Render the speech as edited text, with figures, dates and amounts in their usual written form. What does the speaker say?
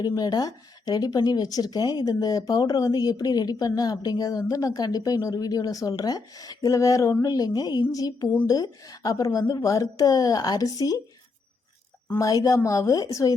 ரெடிமேடாக ரெடி பண்ணி வச்சுருக்கேன். இது இந்த பவுடரை வந்து எப்படி ரெடி பண்ணேன் அப்படிங்கிறத வந்து நான் கண்டிப்பாக இன்னொரு வீடியோவில் சொல்கிறேன். இதில் வேறு ஒன்றும் இல்லைங்க, இஞ்சி பூண்டு அப்புறம் வந்து வறுத்த அரிசி, மைதா மாவு. ஸோ.